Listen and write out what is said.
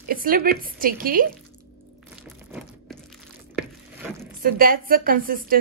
It's a little bit sticky. So that's the consistency.